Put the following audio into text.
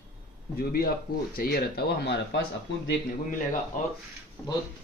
जो भी आपको चाहिए रहता है वो हमारे पास आपको देखने को मिलेगा। और बहुत।